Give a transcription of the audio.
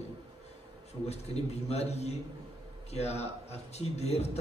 شما گوشت کنی بیماری یے کہ آ ہرچی دیر